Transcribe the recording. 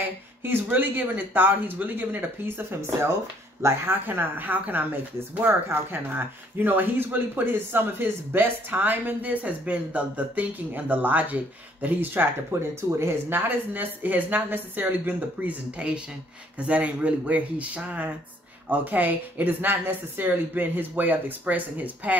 He's really giving it thought. He's really giving it a piece of himself. Like, how can I make this work? How can I, you know, and he's really put some of his best time in this has been the thinking and the logic that he's tried to put into it. It has not necessarily been the presentation, because that ain't really where he shines. Okay. It has not necessarily been his way of expressing his passion.